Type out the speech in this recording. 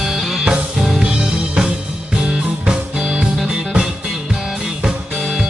(no speech)